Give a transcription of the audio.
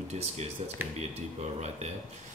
Disc is. That's going to be a depot right there.